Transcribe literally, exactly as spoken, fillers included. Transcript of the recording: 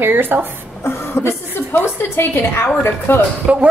Yourself. This is supposed to take an hour to cook, but we're